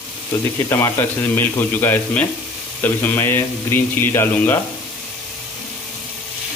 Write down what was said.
तो देखिए टमाटर अच्छे से मेल्ट हो चुका है इसमें। तब इसमें मैं ग्रीन चिली डालूंगा।